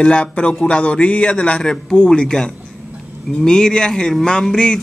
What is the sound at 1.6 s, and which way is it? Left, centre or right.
A man's voice, centre.